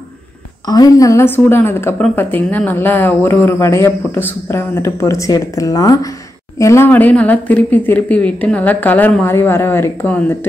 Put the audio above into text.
Oil நல்லா சூடானதுக்கப்புறம் பார்த்திங்கன்னா நல்லா ஒரு ஒரு வடையை போட்டு சூப்பராக வந்துட்டு பொரித்து எடுத்துடலாம். எல்லா வடையும் நல்லா திருப்பி திருப்பி விட்டு நல்லா கலர் மாறி வர வரைக்கும் வந்துட்டு.